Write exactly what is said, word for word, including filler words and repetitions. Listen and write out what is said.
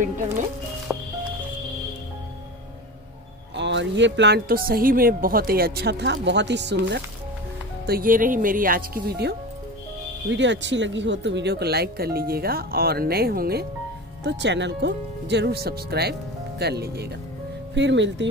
Winter में। और ये प्लांट तो सही में बहुत ही अच्छा था, बहुत ही सुंदर। तो ये रही मेरी आज की वीडियो। वीडियो अच्छी लगी हो तो वीडियो को लाइक कर लीजिएगा और नए होंगे तो चैनल को ज़रूर सब्सक्राइब कर लीजिएगा। फिर मिलती हूँ।